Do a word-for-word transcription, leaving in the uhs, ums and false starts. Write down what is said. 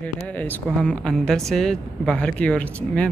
है, इसको हम अंदर से बाहर की ओर में।